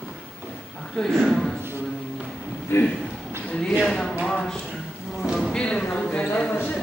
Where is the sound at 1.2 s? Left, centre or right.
Centre.